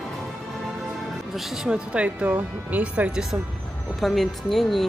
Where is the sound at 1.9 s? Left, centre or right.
Right.